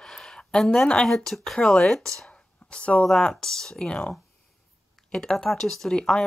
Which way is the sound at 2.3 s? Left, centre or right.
Centre.